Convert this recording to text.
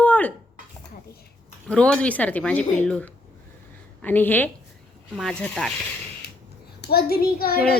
वळ. रोज विसरते माझे पिल्लू. आणि हे माझं ताट. वदनी.